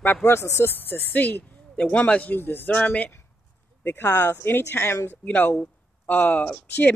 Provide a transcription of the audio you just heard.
My brothers and sisters to see that one must use discernment, because anytime, you know, she had.